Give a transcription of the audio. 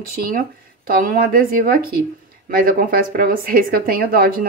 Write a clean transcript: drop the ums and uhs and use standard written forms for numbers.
Toma um adesivo aqui. Mas eu confesso pra vocês que eu tenho dó de não